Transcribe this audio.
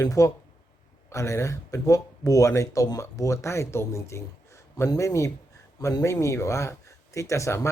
เป็นพวก อะไรนะ เป็นพวกบัวในตมอะบัวใต้ตมจริงๆ มันไม่มีแบบว่าที่จะสามารถ